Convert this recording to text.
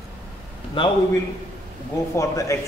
Now we will go for the